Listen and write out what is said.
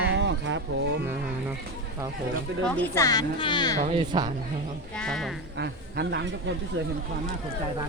ครับผม นะฮะเนาะครับผม เราไปเดิน ของอีสานค่ะ ของอีสานครับ จ้า ครับผม อ่ะหันหลังทุกคนที่เสือเห็นความน่าสนใจร้าน